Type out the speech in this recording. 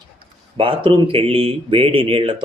బాత్రూమ్కి వెళ్ళి వేడి నీళ్లతో.